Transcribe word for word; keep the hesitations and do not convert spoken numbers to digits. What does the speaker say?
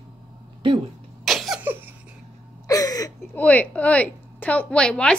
Do it. Wait, wait, tell, wait, why?